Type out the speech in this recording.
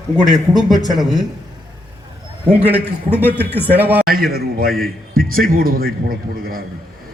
உங்களுடைய குடும்ப செலவு, உங்களுக்கு குடும்பத்திற்கு செலவாக 1000 ரூபாயை பிச்சை போடுவதை போல போடுகிறார்கள்.